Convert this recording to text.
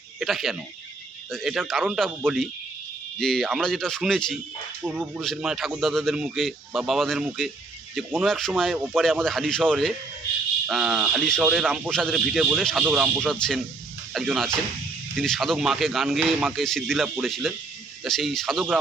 এটা কেন? এটার কারণটা বলি যে আমরা যেটা শুনেছি পূর্বপুরুষের মানে ঠাকুরদাদাদের মুখে বা বাবাদের মুখে, যে কোনো এক সময় ওপারে আমাদের হালি শহরে রামপ্রসাদের ভিটে বলে সাধক রামপ্রসাদ সেন একজন আছেন, তিনি সাধক মাকে গান গেয়ে মাকে সিদ্ধিলাভ করেছিলেন। তা সেই সাধক।